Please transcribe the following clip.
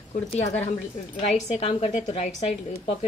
कुर्ती अगर हम राइट से काम करते हैं तो right side pocket.